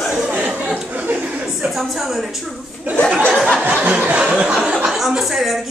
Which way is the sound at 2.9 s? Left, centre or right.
Right.